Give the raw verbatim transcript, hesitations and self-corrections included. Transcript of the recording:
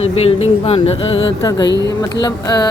Building बन त गई, मतलब।